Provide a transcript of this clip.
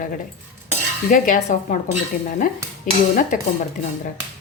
ಒಳಗಡೆ. ಈಗ gas off ಮಾಡ್ಕೊಂಡ್ಬಿಟ್ಟಿನಿ ನಾನು. ಈಗ ಇವನ್ನ ತೆಕ್ಕೊಂಬರ್ತೀನಿ ಅಂದ್ರೆ.